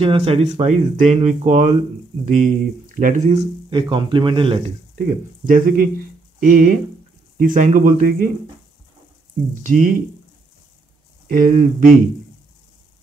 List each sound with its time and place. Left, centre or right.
0.0 s speech: right
4.9 s speech: right
9.6 s speech: right
11.3 s speech: right